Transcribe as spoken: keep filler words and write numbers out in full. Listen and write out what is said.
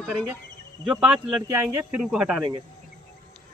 करेंगे। जो पांच लड़के आएंगे फिर उनको हटा देंगे।